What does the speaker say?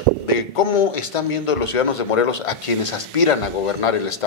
De cómo están viendo los ciudadanos de Morelos a quienes aspiran a gobernar el estado.